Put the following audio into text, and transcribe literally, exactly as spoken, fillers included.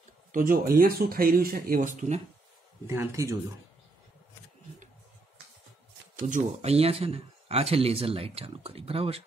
તો જો અહીંયા શું થઈ રહ્યું છે એ વસ્તુને ધ્યાનથી જોજો. તો જો અહીંયા છે ને, આ છે લેઝર લાઇટ ચાલુ કરી, બરાબર છે.